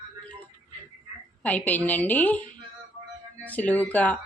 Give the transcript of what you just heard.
అయిపోయిందండి. సులువుగా.